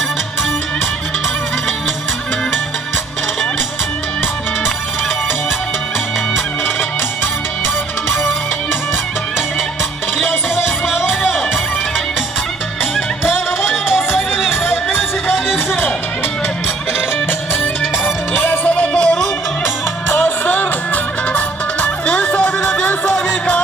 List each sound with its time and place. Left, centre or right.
10.5 s music: centre
13.9 s music: centre
18.3 s music: left
18.7 s music: left
20.1 s music: left